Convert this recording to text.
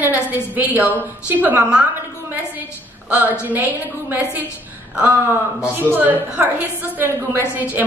Sending us this video. She put my mom in the group message, Janae in the group message. She put his sister in the group message and